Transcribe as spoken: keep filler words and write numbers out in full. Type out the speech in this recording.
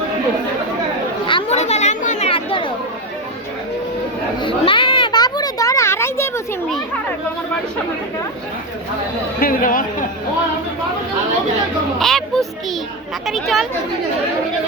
আম্মুরে বল, আম্মু আমার হাত ধরো। মা বাবুরে ধরো, আড়াই যাইবো সেমরি। এ পুস্কি, তাড়াতাড়ি চল।